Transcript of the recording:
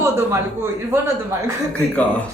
한국어도 말고 일본어도 말고. 그러니까.